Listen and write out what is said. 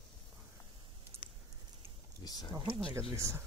Visszaengedjük. Aha, engedd vissza.